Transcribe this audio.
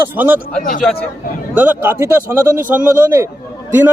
আর কিছু আছে? দাদা, কাঁথিতে সনাতনী সম্মেলনে 3000।